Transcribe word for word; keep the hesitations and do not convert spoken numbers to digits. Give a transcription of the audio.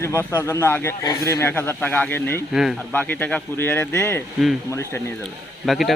বস্তার জন্য আগে অগ্রিম এক হাজার টাকা আগে নেই, হ্যাঁ। আর বাকি টাকা কুরিয়ারে দিয়ে হুম মরিচটা নিয়ে যাবে। বাকিটা।